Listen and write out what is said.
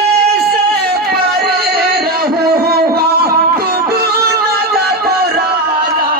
से परे रहूंगा, तुम न घबराना।